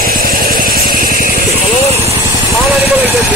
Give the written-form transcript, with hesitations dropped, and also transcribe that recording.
অলপমান মাল আনিব লাগিছে।